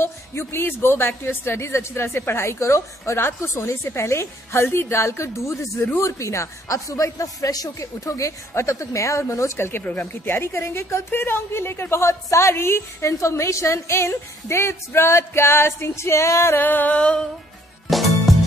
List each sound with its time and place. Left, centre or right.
0.0 s a woman's voice: left
9.6 s a woman's voice: left
9.8 s a sound: left
10.3 s a woman's voice: left
16.5 s a sound: left
17.8 s music: centre